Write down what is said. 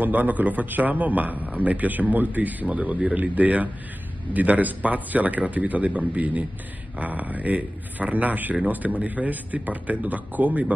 Secondo anno che lo facciamo, ma a me piace moltissimo, devo dire, l'idea di dare spazio alla creatività dei bambini e far nascere i nostri manifesti partendo da come i bambini.